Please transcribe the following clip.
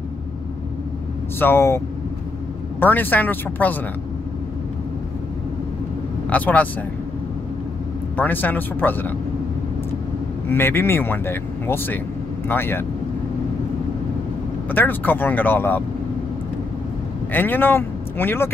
So, Bernie Sanders for president. That's what I say. Bernie Sanders for president. Maybe me one day. We'll see. Not yet. But they're just covering it all up. And you know, when you look